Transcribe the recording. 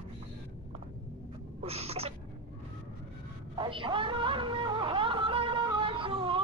أشهد أن محمدا رسول.